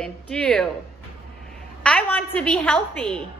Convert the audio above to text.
Do. I want to be healthy.